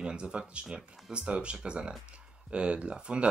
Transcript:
Pieniądze faktycznie zostały przekazane dla fundacji.